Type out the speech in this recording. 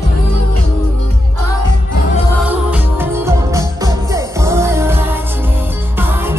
Boy, watching it.